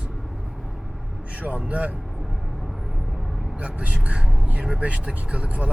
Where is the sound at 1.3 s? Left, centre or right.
Right.